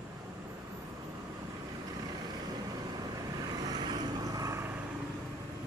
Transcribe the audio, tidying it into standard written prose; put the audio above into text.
(no speech)